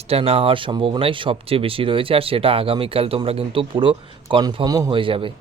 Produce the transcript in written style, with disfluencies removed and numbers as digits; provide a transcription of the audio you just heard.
না হওয়ার সম্ভাবনাই সবচেয়ে বেশি রয়েছে, আর সেটা আগামীকাল তোমরা কিন্তু পুরো কনফার্মও হয়ে যাবে।